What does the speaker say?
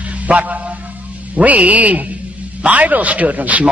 But we, Bible students,